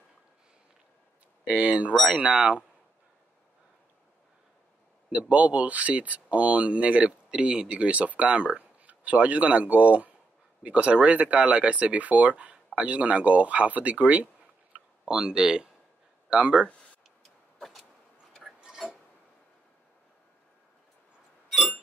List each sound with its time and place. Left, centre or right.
1.4 s speech: right
5.1 s speech: right
15.0 s speech: centre
17.6 s vehicle: centre